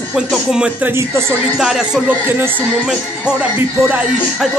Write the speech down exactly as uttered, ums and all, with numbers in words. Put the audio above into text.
Cuento como estrellita solitaria, solo tienen su momento. Ahora vi por ahí algo.